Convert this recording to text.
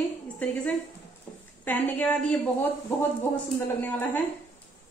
इस तरीके से पहनने के बाद ये बहुत बहुत बहुत सुंदर लगने वाला है।